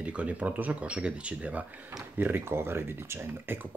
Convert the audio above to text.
Medico di pronto soccorso che decideva il ricovero e via dicendo. Ecco.